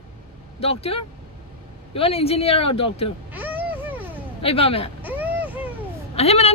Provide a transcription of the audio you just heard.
Doctor? You want engineer or doctor? Ei ba me. Ahe mana.